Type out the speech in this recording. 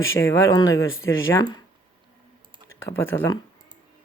Bir şey var. Onu da göstereceğim. Kapatalım.